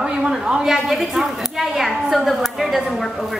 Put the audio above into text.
Oh, you want it all? Yeah, give it to me. Yeah. So the blender doesn't work over.